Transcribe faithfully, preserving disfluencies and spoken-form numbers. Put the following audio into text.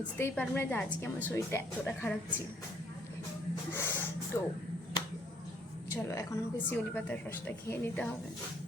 বুঝতেই পারবে না যে আজকে আমার শরীরটা এতটা খারাপ ছিল। তো চলো, এখন আমাকে শিউলি পাতার রসটা খেয়ে নিতে হবে।